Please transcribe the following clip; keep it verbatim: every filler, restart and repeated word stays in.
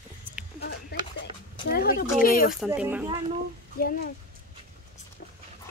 Bien, hay bastante mango. Ya no.